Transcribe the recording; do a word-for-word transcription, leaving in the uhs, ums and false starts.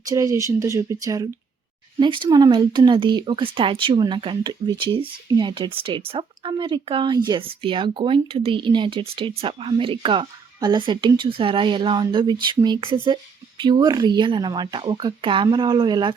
పిక్చరైజేషన్తో చూపించారు. నెక్స్ట్ మనం వెళ్తున్నది ఒక స్టాచ్యూ ఉన్న country, which is United States of America. Yes, we're going to the United States of America. వాళ్ళ setting చూసారా ఎలా ఉందో, which makes is pure real అనమాట. ఒక కెమెరాలో ఎలా.